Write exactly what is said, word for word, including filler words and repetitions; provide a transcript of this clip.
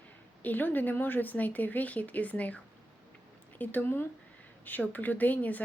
І люди не можуть знайти вихід із них. І тому, щоб людині.